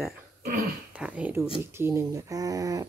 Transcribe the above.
ถ่ายให้ดูอีกทีหนึ่งนะคะ